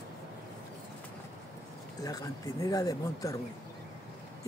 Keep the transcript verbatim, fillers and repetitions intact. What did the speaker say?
La cantinera de Montarruiz.